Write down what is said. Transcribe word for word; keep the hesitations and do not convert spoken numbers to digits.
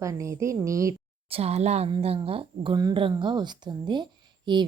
అనేది నీట్, చాలా అందంగా గుండ్రంగా వస్తుంది. ఈ.